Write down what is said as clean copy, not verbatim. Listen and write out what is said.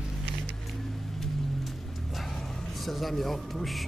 Sezamie, odpuść.